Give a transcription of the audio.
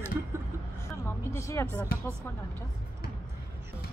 Tamam, bir de şey yapacağız. Popcorn yapacağız.